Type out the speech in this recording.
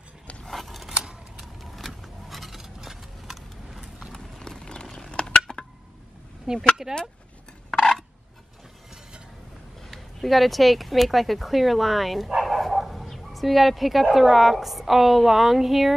Can you pick it up? We got to make like a clear line. So we got to pick up the rocks all along here.